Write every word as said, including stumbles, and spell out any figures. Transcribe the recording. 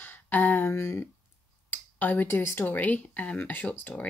Um, I would do a story, um, a short story.